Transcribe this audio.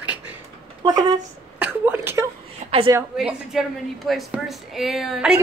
Look at this. One kill. Isaiah. Ladies and gentlemen, he plays first and... I didn't.